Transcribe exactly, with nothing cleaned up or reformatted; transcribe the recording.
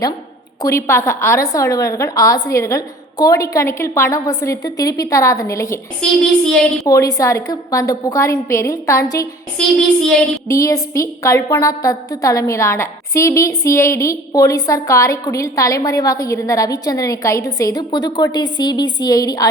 குறிப்பாக அரசு அலுவலர்கள், ஆசிரியர்கள் கோடிக்கணக்கில் பணம் வசூலித்து திருப்பி தராத நிலையில் சிபிசிஐடி போலீசாருக்கு வந்த புகாரின் பேரில் தஞ்சை சிபிசிஐடி டிஎஸ்பி கல்பனா தத்து தலைமையிலான சிபிசிஐடி போலீசார் காரைக்குடியில் தலைமறைவாக இருந்த ரவிச்சந்திரனை கைது செய்து புதுக்கோட்டை சிபிசிஐடி.